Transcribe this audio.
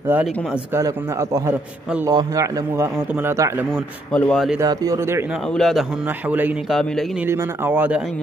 ذلكم أزكى لكم وأطهر والله يعلم وأنتم لا تعلمون. والوالدات يرضعن أولادهن حولين كاملين لمن أراد أن.